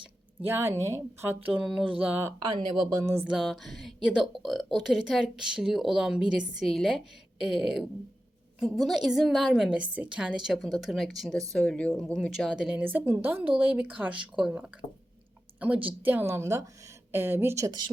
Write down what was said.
Yani patronunuzla, anne babanızla ya da otoriter kişiliği olan birisiyle buna izin vermemesi, kendi çapında tırnak içinde söylüyorum bu mücadelenize. Bundan dolayı bir karşı koymak. Ama ciddi anlamda bir çatışma.